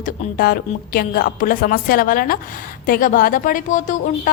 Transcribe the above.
ఉంటారు. ముఖ్యంగా అప్పుల సమస్యల వలన తెగ బాధపడిపోతూ ఉంటారు.